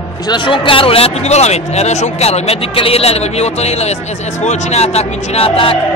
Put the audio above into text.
És ez a sonkáról lehet tudni valamit? Erről a sonkáról, hogy meddig kell érlelni, vagy mióta érlelni, ezt hol csinálták, mit csinálták?